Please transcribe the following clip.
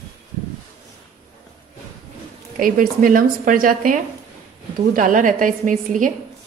कई बार इसमें लम्स पड़ जाते हैं, दूध डाला रहता है इसमें इसलिए।